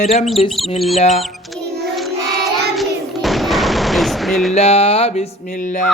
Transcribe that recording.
നേരം ബിസ്മില്ല ബിസ്മില്ല ബിസ്മില്ല.